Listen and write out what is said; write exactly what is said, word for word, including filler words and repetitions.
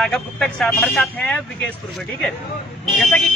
राघव गुप्ता के साथ। हमारे साथ हैं विकेश पूर्व, ठीक है। जैसा कि।